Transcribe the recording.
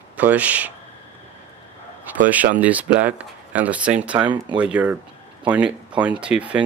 Push on this black at the same time with your pointy finger.